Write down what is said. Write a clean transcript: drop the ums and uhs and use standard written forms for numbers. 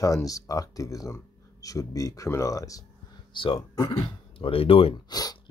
Chan's activism should be criminalized. So, what are they doing?